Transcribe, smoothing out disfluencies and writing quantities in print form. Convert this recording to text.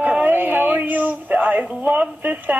Hi, how are you? I love this.